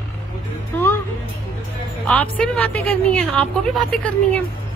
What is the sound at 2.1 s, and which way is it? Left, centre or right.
A woman's voice, centre.